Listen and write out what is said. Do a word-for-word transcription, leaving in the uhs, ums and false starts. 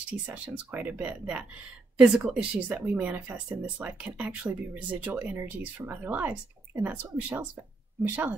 T sessions quite a bit, that physical issues that we manifest in this life can actually be residual energies from other lives. And that's what Michelle's, Michelle